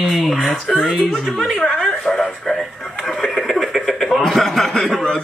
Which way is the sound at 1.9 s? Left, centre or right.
Centre.